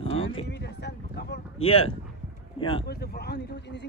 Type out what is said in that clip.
Okay. You meter stand cover. Yeah. Because the Pharaoh, he do anything.